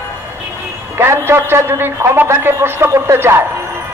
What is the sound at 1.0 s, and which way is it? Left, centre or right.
A man's voice, right.